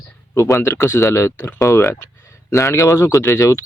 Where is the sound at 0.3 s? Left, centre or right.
Left.